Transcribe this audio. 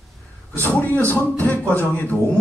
그 소리의 선택 과정이 너무.